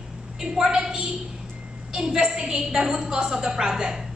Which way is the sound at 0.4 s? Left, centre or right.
Centre.